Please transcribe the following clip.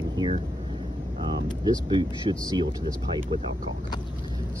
Here, this boot should seal to this pipe without caulk.